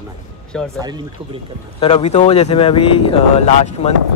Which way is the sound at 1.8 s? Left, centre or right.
Centre.